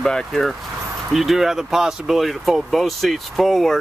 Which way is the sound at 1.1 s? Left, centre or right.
Centre.